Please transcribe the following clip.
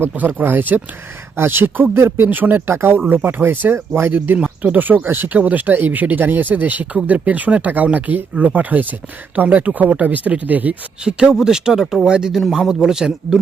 প্রচার করা হয়েছে। শিক্ষকদের পেনশনের টাকাও লোপাট হয়েছে ওয়াহিদউদ্দিন। তো দর্শক, শিক্ষা উপদেষ্টা এই বিষয়টি জানিয়েছে যে শিক্ষকদের পেনশনের টাকাও নাকি লোপাট হয়েছে। তো আমরা একটু খবরটা বিস্তারিত দেখি। শিক্ষা উপদেষ্টা ডক্টর ওয়াহিদউদ্দিন মাহমুদ বলেছেন,